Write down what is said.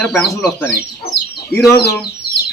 పెన్షన్లు వస్తున్నాయి. ఈరోజు.